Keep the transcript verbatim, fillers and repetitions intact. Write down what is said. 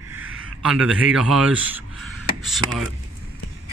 Under the heater hose. So.